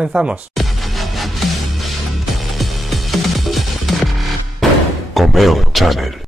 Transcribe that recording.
Comenzamos. Komeo Channel.